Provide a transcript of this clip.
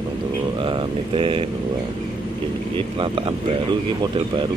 Untuk mite, wah, ini penataan baru, ini model baru.